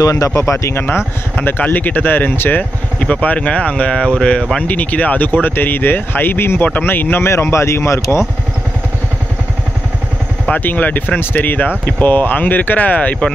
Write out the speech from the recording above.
வந்தப்போ பார்த்தீங்கன்னா அந்த கல்லுக்கிட்ட தான் இருந்துச்சு. இப்போ பாருங்கள், அங்கே ஒரு வண்டி நிற்கிது, அது கூட தெரியுது. ஹை பீம் போட்டோம்னா இன்னுமே ரொம்ப அதிகமாக இருக்கும். பார்த்தீங்களா டிஃப்ரென்ஸ் தெரியுதா? இப்போது அங்கே இருக்கிற, இப்போ